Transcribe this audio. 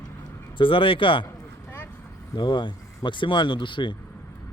Це зараз яка? Давай. Максимально души.